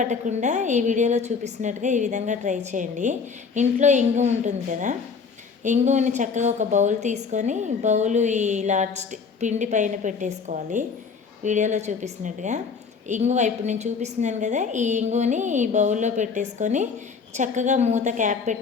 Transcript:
పట్టకుండా ఈ వీడియోలో చూపిస్తున్నట్టుగా ఈ విధంగా ట్రై చేయండి. ఇంట్లో ఇంగువ ఉంటుంది కదా, ఇంగువని చక్కగా ఒక బౌల్ తీసుకొని బౌలు ఇలా పిండి పైన పెట్టేసుకోవాలి. వీడియోలో చూపిస్తున్నట్టుగా ఇంగువ ఇప్పుడు నేను చూపిస్తున్నాను కదా, ఈ ఇంగువని ఈ బౌల్లో పెట్టేసుకొని చక్కగా మూత క్యాప్.